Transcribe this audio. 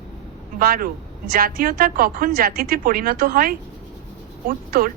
12. জাতীয়তা কখন জাতিতে পরিণত হয়? উত্তর।